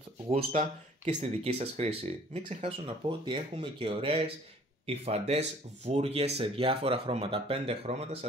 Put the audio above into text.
γούστα και στη δική σας χρήση. Μην ξεχάσω να πω ότι έχουμε και ωραίες υφαντές βούργες σε διάφορα χρώματα, 5 χρώματα.